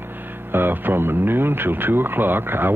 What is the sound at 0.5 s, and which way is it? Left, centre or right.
Speech, right.